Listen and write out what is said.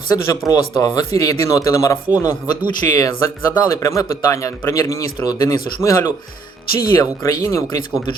Все дуже просто. В ефірі єдиного телемарафону ведучі задали пряме питання прем'єр-міністру Денису Шмигалю, чи є в Україні, в українському бюджеті